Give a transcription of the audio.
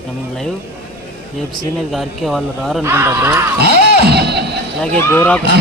Coming live. రేపు senior RK వాళ్ళు రారనుకుంటా bro. అలాగే గోరాకు.